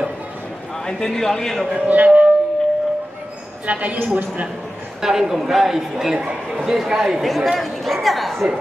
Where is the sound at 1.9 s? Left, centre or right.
Right.